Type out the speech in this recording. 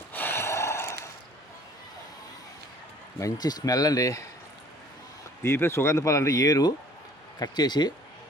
మంచి స్మెల్ అండి. దీనిపై సుగంధ పాలు అంటే ఏరు కట్ చేసి.